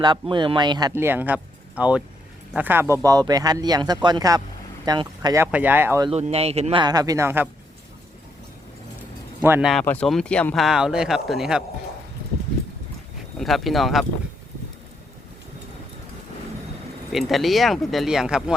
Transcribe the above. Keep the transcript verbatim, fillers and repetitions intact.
รับมือใหม่หัดเลี้ยงครับ เอา ราคาเบาๆไปหัดเลี้ยงสักก่อนครับ จังขยับขยายเอารุ่นใหญ่ขึ้นมาครับพี่น้องครับ งวดหนาผสมเทียมพาเอาเลยครับตัวนี้ครับ ครับพี่น้องครับ เป็นตะเลี้ยงเป็นตะเลี้ยงครับงวด